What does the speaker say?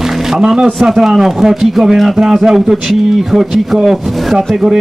A máme odstartováno, Chotíkov je na dráze a útočí Chotíkov v kategorii.